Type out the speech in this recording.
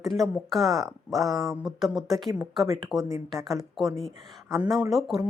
ముక్క ముద్ద ముద్దకి ముక్క పెట్టుకొని తింటా కలుపుకొని. అన్నంలో కుర్మా.